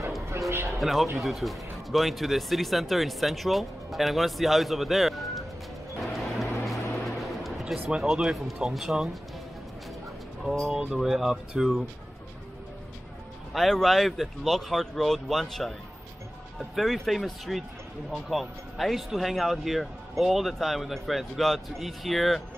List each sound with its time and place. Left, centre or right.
0.5 s music: right
0.7 s speech: centre
5.9 s music: centre
7.9 s speech: centre
10.7 s speech: centre
13.5 s speech: centre